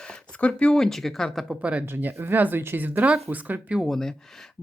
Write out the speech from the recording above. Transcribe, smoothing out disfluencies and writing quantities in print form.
Скорпіончики, карта попередження. Вв'язуючись в драку, скорпіони.